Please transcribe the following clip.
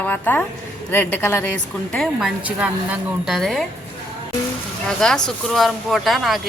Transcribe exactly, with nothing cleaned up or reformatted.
తర్వాత red colour వేసుకుంటే మంచిగా అందంగా ఉంటుంది. బాగా శుక్రవారం పూట నాకు.